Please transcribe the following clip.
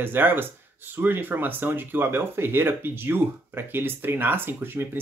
Reservas, surge a informação de que o Abel Ferreira pediu para que eles treinassem com o time